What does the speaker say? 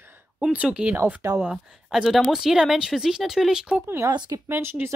umzugehen auf Dauer. Also da muss jeder Mensch für sich natürlich gucken. Ja, es gibt Menschen, die